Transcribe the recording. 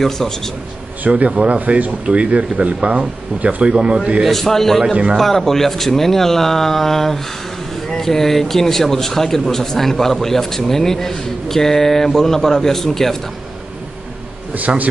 Διορθώσεις. Σε ό,τι αφορά Facebook, Twitter κτλ., που και αυτό είπαμε ότι έχει η ασφάλεια είναι πολλά κοινά. Πάρα πολύ αυξημένη, αλλά και η κίνηση από τους hacker προς αυτά είναι πάρα πολύ αυξημένη και μπορούν να παραβιαστούν και αυτά. Σαν